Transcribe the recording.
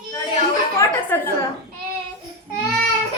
Photo ತರ್ಸು.